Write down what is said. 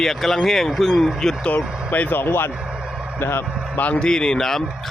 ปียกกำลังแห้งเพิ่งหยุดตกไป2 วัน นะครับ บางที่นี่น้ำ